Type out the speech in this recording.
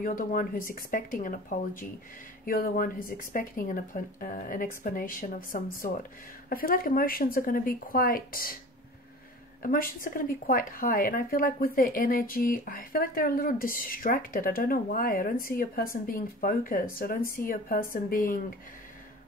You're the one who's expecting an apology. You're the one who's expecting an explanation of some sort. I feel like emotions are going to be quite high, and I feel like with their energy, I feel like they're a little distracted. I don't know why. I don't see your person being focused. I don't see your person being